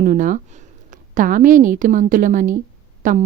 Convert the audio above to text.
తామే నీతిమంతులమని తమ్ము.